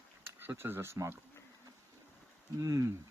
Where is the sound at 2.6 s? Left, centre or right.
Right.